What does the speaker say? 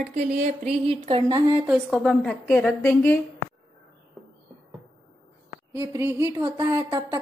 के लिए pre heat करना है, तो इसको अब हम ढक के रख देंगे। ये प्री हीट होता है तब तक।